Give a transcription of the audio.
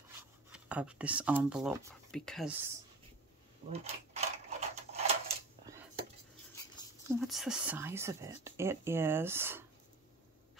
Of this envelope because, like, what's the size of it? It is